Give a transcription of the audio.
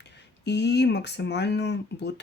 І максимально бути.